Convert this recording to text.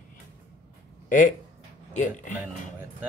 E Y. Lain.